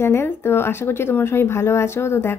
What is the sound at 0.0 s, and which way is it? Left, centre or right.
Speech, left.